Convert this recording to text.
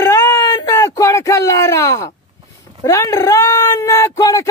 రా నా కొడకల్లారా, రండి రా నా కొడక.